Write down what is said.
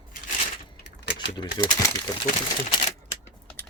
Так що, друзі, ось такі картопельки.